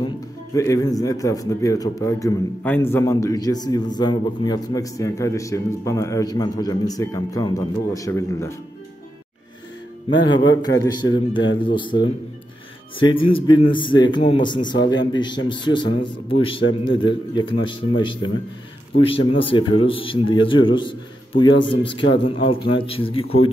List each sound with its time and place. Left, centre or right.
0.6 s a man's voice: centre
10.5 s a man's voice: centre